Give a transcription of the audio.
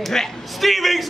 Stevens.